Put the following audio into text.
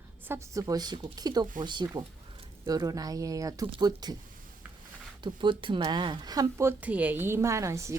삽수 보시고 키도 보시고 요런 아이예요. 두 포트만 한 포트에 2만원씩.